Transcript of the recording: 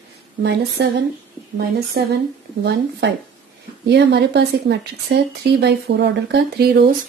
-7 -7 1 5। ये हमारे पास एक मैट्रिक्स है 3 बाई 4 ऑर्डर का, 3 रोज।